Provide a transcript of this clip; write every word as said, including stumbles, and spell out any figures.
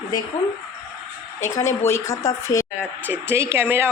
দেখুন, এখানে বই খাতা ফেলে বেড়াচ্ছে, যেই ক্যামেরা।